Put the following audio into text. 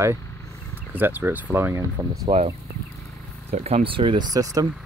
Because that's where it's flowing in from the swale. So it comes through the system.